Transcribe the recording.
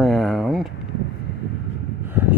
Around.